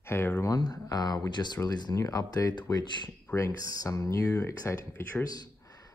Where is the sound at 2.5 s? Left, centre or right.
Left.